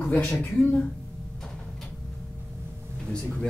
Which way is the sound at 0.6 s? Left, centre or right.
Left.